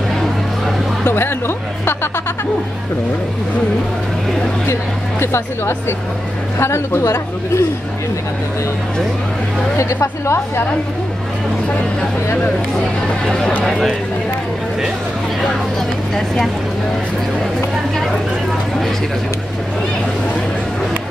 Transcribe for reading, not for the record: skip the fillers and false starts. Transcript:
No veas, ¿no? Pero bueno. Qué fácil lo hace. Ahora lo tú, ahora. Qué fácil lo hace, ahora tú. Gracias.